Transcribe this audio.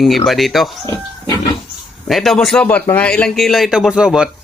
Iba dito. Ito, Boss Robot, mga ilang kilo ito, Boss Robot?